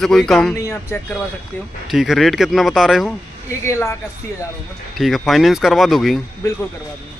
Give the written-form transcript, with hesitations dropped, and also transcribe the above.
कोई काम नहीं है, आप चेक करवा सकते हो। ठीक है, रेट कितना बता रहे हो? 1,80,000 रुपये। ठीक है, फाइनेंस करवा दोगे? बिल्कुल करवा दूंगा।